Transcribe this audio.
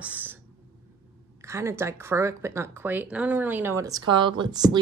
Kind of dichroic, but not quite. I don't really know what it's called. Let's